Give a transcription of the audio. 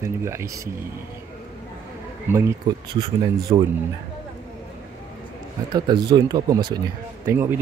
Dan juga IC mengikut susunan zon. Atau tak zon tu apa maksudnya? Tengok video.